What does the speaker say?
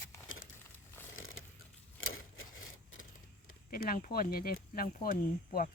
เป็นรังโพ่นอยู่เด้รังโพ่นปวก